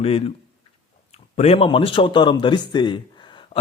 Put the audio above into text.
లేదు. ప్రేమ మనుష్యావతారం ధరిస్తే.